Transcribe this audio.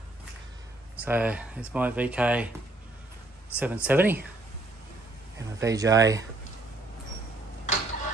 So it's my VK 770 and my VJ.